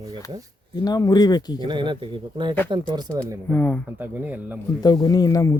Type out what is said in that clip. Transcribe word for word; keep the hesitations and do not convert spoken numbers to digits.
ಹೋಗ್ಯದ. ಇನ್ನ ಮುರಿಬೇಕು ಈಗ. ಇನ್ನ ಇನ್ನ ತೆಗಿಬೇಕು. ನಾ ಇಟ್ಟತನ ತೋರ್ಸದಲ್ಲ ನಿಮ್ಗೆ. ಹಾಂ. ಅಂತ ಗುಣಿ ಎಲ್ಲ ಮುರಿ. ಇಂಥವು ಗುಣಿ ಇನ್ನ ಮುರಿ.